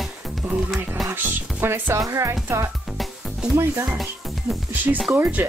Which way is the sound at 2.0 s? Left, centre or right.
Right.